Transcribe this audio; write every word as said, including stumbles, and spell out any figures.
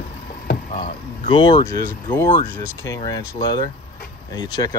Uh, gorgeous, gorgeous King Ranch leather. And you check out.